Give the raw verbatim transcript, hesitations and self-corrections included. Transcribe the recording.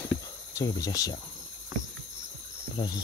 这个比较小，不知道是。